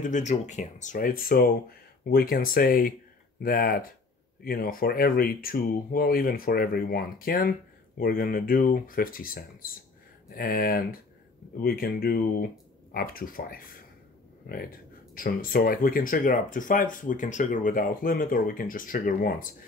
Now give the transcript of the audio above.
Individual cans, right? So we can say that, you know, for every two, well, even for every one can, we're going to do 50 cents. And we can do up to five, right? So like we can trigger up to five, we can trigger without limit, or we can just trigger once.